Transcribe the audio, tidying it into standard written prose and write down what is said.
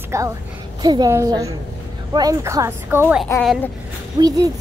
Costco today. We're in Costco and we did.